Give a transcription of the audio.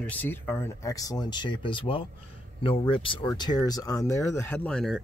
Seat are in excellent shape as well. No rips or tears on there. The headliner